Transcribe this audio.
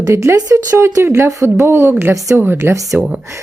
Для світшотів, для футболок, для всього, для всього.